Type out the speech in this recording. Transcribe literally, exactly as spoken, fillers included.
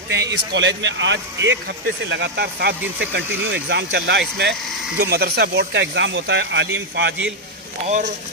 हैं इस कॉलेज में आज एक हफ्ते से लगातार सात दिन से कंटिन्यू एग्ज़ाम चल रहा है। इसमें जो मदरसा बोर्ड का एग्ज़ाम होता है, आलिम, फाजिल और।